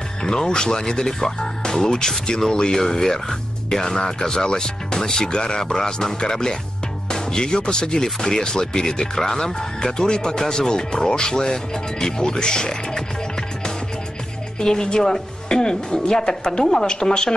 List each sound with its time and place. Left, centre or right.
0.2 s speech: left
14.6 s speech: left